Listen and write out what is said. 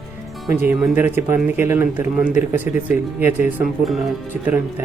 म्हणजे मंदिराची बांधणी केल्यानंतर मंदिर कसे दिसेल याचे संपूर्ण चित्रण.